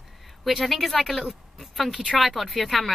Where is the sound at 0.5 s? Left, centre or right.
Centre.